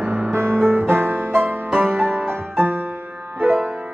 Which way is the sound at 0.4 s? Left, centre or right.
Right.